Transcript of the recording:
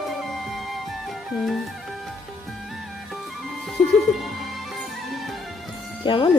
কেমন?